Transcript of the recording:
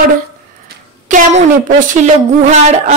কেমনে পশিল গুহার।